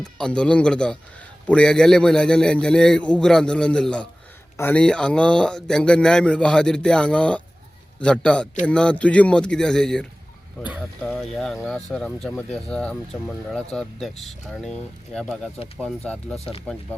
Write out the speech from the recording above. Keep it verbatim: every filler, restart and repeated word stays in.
आंदोलन करता, पूण ह्या गेले म्हयन्याच्यान हेंच्यांनी एक उग्र आंदोलन धरलां आनी हांगा तांकां न्याय मेळपा खातीर ते हांगा झडटा. तेन्ना तुजें मत कितें आसा हेजेर? पळय, आतां ह्या हांगासर आमच्या मदीं आसा आमच्या मंडळाचो अध्यक्ष आनी ह्या भागाचो पंच, आदलो सरपंच.